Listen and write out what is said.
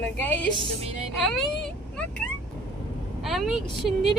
Guys. Ami നോക്ക്, ആമി ശുന്ദരി.